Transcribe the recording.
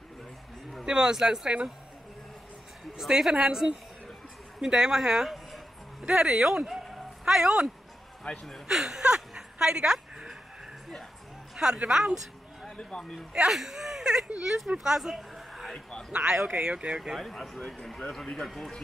Det er vores landstræner. Stefan Hansen, mine damer og herrer. Det her, det er Jon. Hej Jon. Hej Jeanette. Hej, det er godt? Ja. Har du det varmt? Ja, lidt varmt lige nu. Ja, en lille smule presset. Nej, ikke presset. Nej, okay. Dejligt. Presset ikke, men glad for, at vi ikke har god tid.